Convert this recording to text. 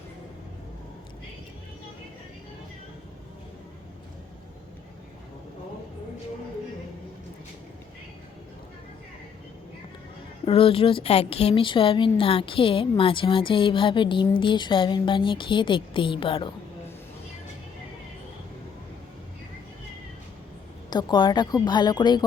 রোজ রোজ একঘেয়েমি সয়াবিন না খেয়ে মাঝে মাঝে এইভাবে ডিম দিয়ে সয়াবিন বানিয়ে খেয়ে দেখতেই পারো। তো কড়াটা খুব ভালো করেই।